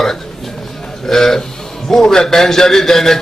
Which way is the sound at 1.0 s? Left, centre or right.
Centre.